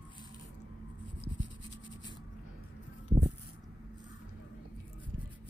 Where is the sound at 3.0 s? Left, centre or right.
Centre.